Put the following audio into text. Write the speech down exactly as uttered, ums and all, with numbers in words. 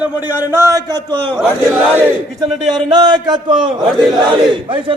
మోడీ గారి నాయకత్వం, కిషన్ రెడ్డి గారి నాయకత్వం.